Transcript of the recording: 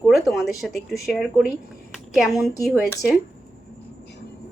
করে তোমাদের সাথে একটু শেয়ার করি কেমন কি হয়েছে।